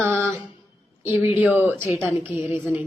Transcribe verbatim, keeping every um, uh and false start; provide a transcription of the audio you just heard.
ఈ వీడియో చేయటానికి రీజన్.